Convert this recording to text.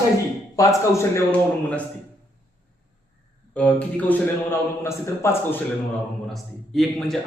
ही पाच कौशल्यावर अवलंबून असते. किती कौशल्यांवर अवलंबून असते? तर पाच कौशल्यांवर अवलंबून असते. एक म्हणजे